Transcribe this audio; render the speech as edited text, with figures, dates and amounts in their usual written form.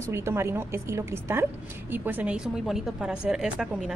Azulito marino es hilo cristal y pues se me hizo muy bonito para hacer esta combinación.